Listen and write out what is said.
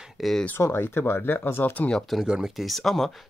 son ay itibariyle azaltım yaptığını görmekteyiz. Ama